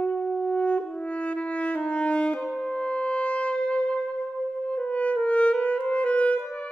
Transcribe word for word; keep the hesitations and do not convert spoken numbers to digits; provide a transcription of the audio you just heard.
(no speech)